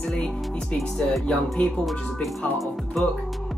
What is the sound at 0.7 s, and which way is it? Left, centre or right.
Speech, centre.